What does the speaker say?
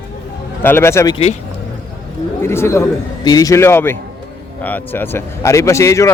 তাহলে বেচা বিক্রি? 30 হলে হবে। 30 হলে হবে। আচ্ছা আচ্ছা। আর এই পাশে এই জোড়া।